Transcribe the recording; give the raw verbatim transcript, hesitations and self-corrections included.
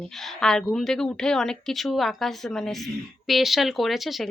আর ঘুম থেকে উঠে অনেক কিছু আকাশ মানে স্পেশাল করেছে সেগুলো।